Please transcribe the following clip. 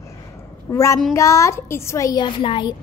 Ramguard, it's where you have like